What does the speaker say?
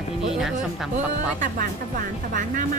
ที่นี่นะส้มตำป๊อกป๊อก ตับหวานตับหวานตับหวานมามา